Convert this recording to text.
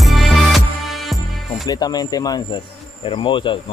Completamente mansas, hermosas.